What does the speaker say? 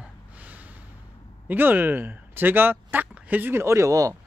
이걸 제가 딱 해주긴 어려워.